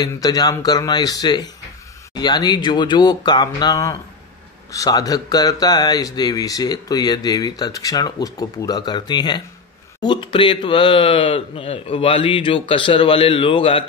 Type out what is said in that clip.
इंतजाम करना इससे, यानी जो जो कामना साधक करता है इस देवी से, तो यह देवी तत्क्षण उसको पूरा करती हैं। भूत प्रेत वाली जो कसर वाले लोग आते।